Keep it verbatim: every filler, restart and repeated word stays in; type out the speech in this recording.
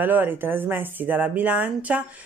Valori trasmessi dalla bilancia.